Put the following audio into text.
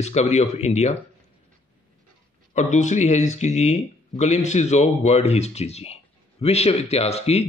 Discovery of India, और दूसरी है इसकी जी glimpses of world history जी, विश्व इतिहास की।